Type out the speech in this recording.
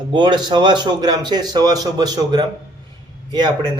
ગોળ 125 ગ્રામ છે, 125 200 ગ્રામ એ આપણે.